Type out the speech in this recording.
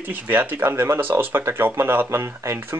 Wirklich wertig an, wenn man das auspackt, da glaubt man, da hat man ein